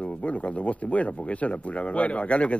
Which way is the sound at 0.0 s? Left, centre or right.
Left.